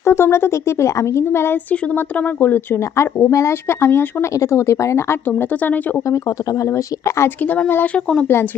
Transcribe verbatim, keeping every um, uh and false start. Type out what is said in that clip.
তো তোমরা তো দেখতেই পেলে আমি কিন্তু মেলা এসেছি শুধুমাত্র আমার গোলুর জন্য। আর ও মেলা আসবে আমি আসবো না, এটা তো হতে পারে না। আর তোমরা তো জানোই যে ওকে আমি কতটা ভালোবাসি। আর আজ কিন্তু আমার মেলা আসার কোনো প্ল্যান ছিল।